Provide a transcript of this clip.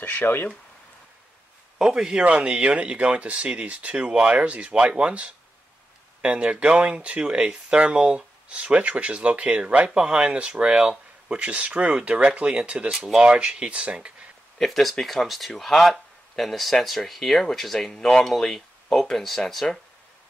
To show you. Over here on the unit, you're going to see these two wires, these white ones, and they're going to a thermal switch, which is located right behind this rail, which is screwed directly into this large heatsink. If this becomes too hot, then the sensor here, which is a normally open sensor,